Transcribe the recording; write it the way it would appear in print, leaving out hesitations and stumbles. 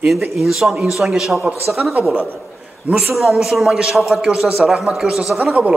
Endi inson insonga shafqat qilsa qanaqa bo'ladi? Musulmon musulmonga shafqat ko'rsatsa, rahmat ko'rsatsa qanaqa bo'ladi?